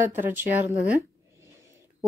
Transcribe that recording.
திரட்சியாக இருந்தது.